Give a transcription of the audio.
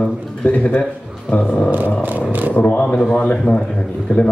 بإهداء رعاة من الرعاة اللي إحنا يعني اتكلمنا.